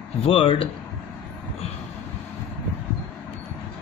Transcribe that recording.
Word.